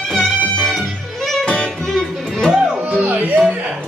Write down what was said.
Oh, yeah!